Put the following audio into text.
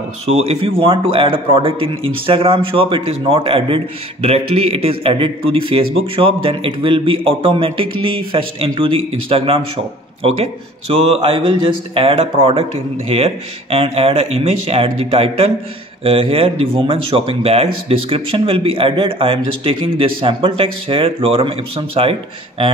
So if you want to add a product in Instagram shop, it is not added directly, it is added to the Facebook shop, then it will be automatically fetched into the Instagram shop. Okay, so I will just add a product in here and add an image, add the title. Here the woman's shopping bags, description will be added. I am just taking this sample text here, lorem ipsum site, and